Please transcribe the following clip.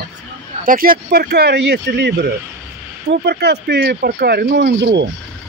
Tak ia parcarea este liberă. Vă parcați pe parcare, nu în drum.